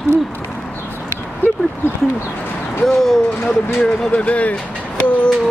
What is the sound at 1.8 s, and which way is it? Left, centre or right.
Speech, left.